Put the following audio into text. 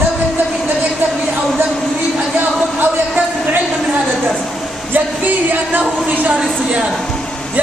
لم يكتفي أو لم يريد أن يأخذ أو يكتسب علما من هذا الدرس، يكفيه أنه في شهر الصيام.